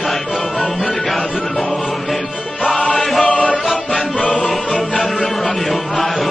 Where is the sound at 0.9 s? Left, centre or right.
Centre.